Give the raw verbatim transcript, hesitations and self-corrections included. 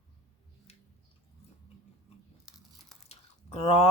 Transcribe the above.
กรอบ